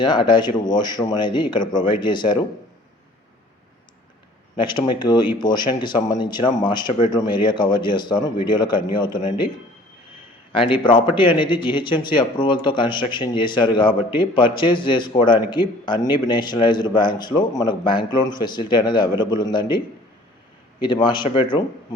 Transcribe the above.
Attached washroom అనేది ఇక్కడ provide చేశారు. నెక్స్ట్ మీకు ఈ పోర్షన్కి సంబంధించిన master bedroom area cover చేస్తాను. వీడియోలో కంటిన్యూ అవుతుందండి. అండ్ ఈ ప్రాపర్టీ అనేది జిహెచ్ఎంసీ అప్రూవల్తో కన్స్ట్రక్షన్ చేశారు కాబట్టి పర్చేస్ చేసుకోవడానికి అన్ని నేషనలైజ్డ్ బ్యాంక్స్లో మనకు bank loan facility అనేది అవైలబుల్ ఉందండి. ఇది మాస్టర్ బెడ్రూమ్.